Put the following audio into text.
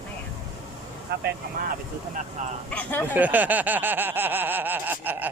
ค่าแป้งพม่าไปซื้อธนาคาร